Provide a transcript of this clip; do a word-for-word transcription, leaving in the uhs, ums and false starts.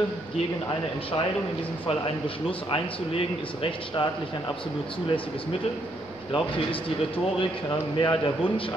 Gegen eine Entscheidung, in diesem Fall einen Beschluss einzulegen, ist rechtsstaatlich ein absolut zulässiges Mittel. Ich glaube, hier ist die Rhetorik mehr der Wunsch.